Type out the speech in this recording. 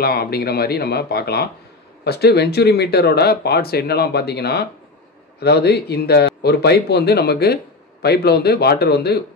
அப்படிங்கிற மாதிரி நம்ம பார்க்கலாம். ஃபஸ்ட்டு வெஞ்சுரி மீட்டரோட பார்ட்ஸ் என்னெல்லாம் பார்த்தீங்கன்னா, அதாவது இந்த ஒரு பைப் வந்து நமக்கு பைப்பில் வந்து வாட்டர் வந்து